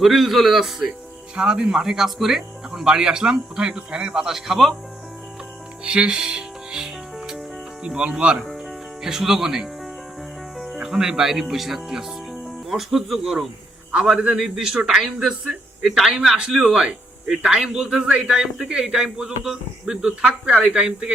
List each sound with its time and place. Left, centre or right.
0.0 s a man's voice: centre
1.4 s speech: centre
5.8 s music: right
7.9 s speech: centre